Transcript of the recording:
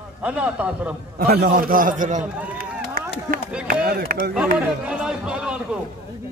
अनाथ आश्रम। अनाथ आश्रम। देखिए बाबा का कहना इस पहलवान को।